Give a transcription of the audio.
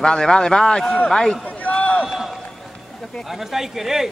Vale, vale, va, vai. Ah, no está Iker, eh.